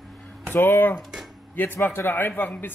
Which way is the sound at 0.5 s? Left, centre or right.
Left.